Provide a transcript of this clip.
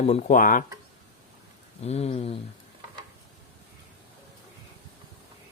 หมุนขวา